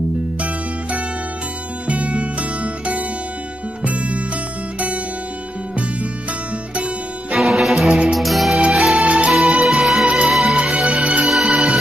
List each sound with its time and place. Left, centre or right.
1.9 s music: right
6.7 s music: right
7.3 s music: centre
9.0 s music: right
9.6 s music: centre
10.0 s music: right
11.2 s music: centre